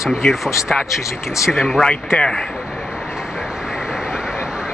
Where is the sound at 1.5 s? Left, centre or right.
Centre.